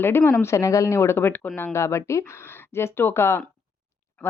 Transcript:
already మనం శనగల్ని ఉడకబెట్టుకున్నాం కాబట్టి just ఒక